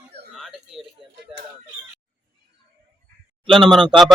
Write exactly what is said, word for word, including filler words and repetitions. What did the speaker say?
ఆడకి ఈడకి ఎంత తేడా ఉంటుంది? చెట్లను మనం కాపా.